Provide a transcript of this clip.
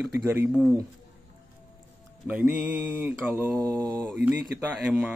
3000. Nah ini kalau ini kita emang